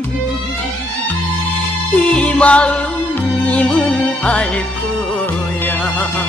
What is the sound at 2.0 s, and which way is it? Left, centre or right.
Music, left.